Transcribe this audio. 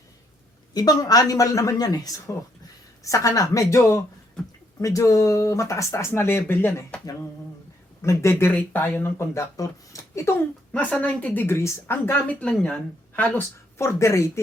Ibang animal naman yan eh. So, saka na, medyo mataas-taas na level yan eh. Yung nagde-derate tayo ng conductor. Itong nasa 90 degrees, ang gamit lang yan, halos for derating.